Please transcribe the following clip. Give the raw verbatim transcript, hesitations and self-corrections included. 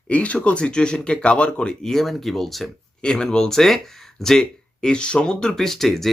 এই সকল সিচুয়েশনকে কাভার করে ইয়েমেন কি বলছে? ইয়েমেন বলছে যে এই সমুদ্র পৃষ্ঠে যে